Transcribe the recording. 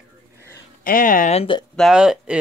And that